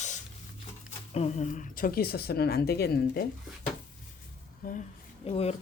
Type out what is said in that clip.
저기 있어서는 안 되겠는데. 이거.